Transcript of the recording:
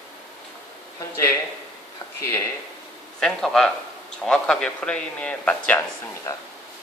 현재 바퀴의 센터가 정확하게 프레임에 맞지 않습니다.